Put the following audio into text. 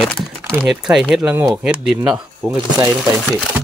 มีเห็ดไข่ เห็ดละโงก เห็ดดินเนาะ ผมก็สิใส่ลงไปจั่งซี้